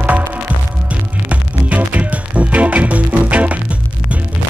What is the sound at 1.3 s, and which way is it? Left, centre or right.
Music, right.